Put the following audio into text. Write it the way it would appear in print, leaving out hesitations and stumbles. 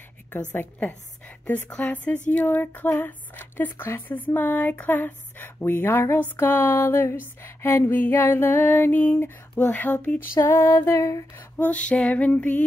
It goes like this. This class is your class. This class is my class. We are all scholars and we are learning. We'll help each other. We'll share and be.